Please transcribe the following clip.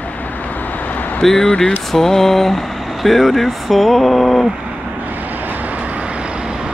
Beautiful, beautiful.